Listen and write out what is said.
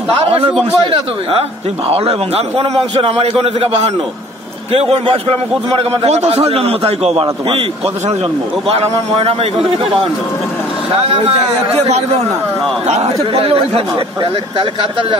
ভাওয়ালের বংশ। হ্যাঁ, তুমি ভাওয়ালের বংশ। আমি কোনো বংশ না, আমার এখানে থেকে 52। কেউ কোন বয়স করলে আমার গুদ মারে। কত সালে জন্ম তাই কও বাড়া তোমার? কত সালে জন্ম? ও বাল আমার ময়না, আমার এখানে থেকে 52। পারবেও না, তার কাছে পড়লে ওইখানে। তাহলে কার।